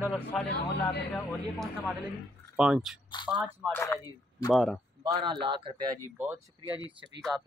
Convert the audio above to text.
और 9.5 लाख रुपया। और ये कौन सा मॉडल है जी? 5। 5 मॉडल है जी। 12। 12 लाख रुपया जी। बहुत शुक्रिया जी शफीक आप।